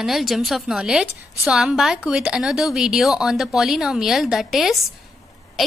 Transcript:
Channel Gems of Knowledge. So I'm back with another video on the polynomial, that is